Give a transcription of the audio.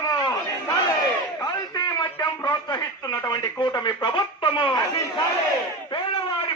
కల్తీ మద్యం ప్రోత్సహిస్తున్నటువంటి కూటమి ప్రభుత్వము పేదవాడి.